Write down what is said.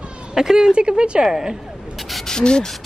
I couldn't even take a picture.